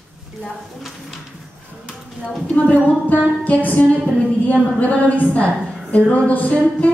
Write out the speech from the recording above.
La última pregunta, ¿qué acciones permitirían revalorizar el rol docente?